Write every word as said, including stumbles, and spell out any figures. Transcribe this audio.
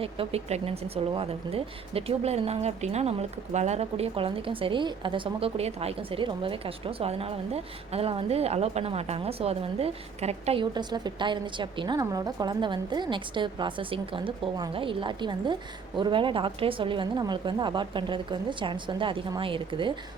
Ectopic ப்ரெக்னன்சின்னு சொல்லுவோம். அதை வந்து இந்த டியூப்பில் இருந்தாங்க அப்படின்னா நம்மளுக்கு வளரக்கூடிய குழந்தைக்கும் சரி, அதை சுமக்கக்கூடிய தாய்க்கும் சரி ரொம்பவே கஷ்டம். ஸோ அதனால் வந்து அதெல்லாம் வந்து அலோவ் பண்ண மாட்டாங்க. ஸோ அது வந்து கரெக்டாக யூட்ரஸில் ஃபிட்டாக இருந்துச்சு அப்படின்னா நம்மளோட குழந்தை வந்து நெக்ஸ்ட்டு ப்ராசஸிங்க்கு வந்து போவாங்க. இல்லாட்டி வந்து ஒருவேளை டாக்டரே சொல்லி வந்து நம்மளுக்கு வந்து அபார்ட் பண்ணுறதுக்கு வந்து சான்ஸ் வந்து அதிகமாக இருக்குது.